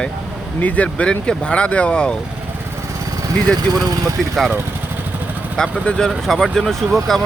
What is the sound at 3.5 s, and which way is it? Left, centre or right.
Speech, right.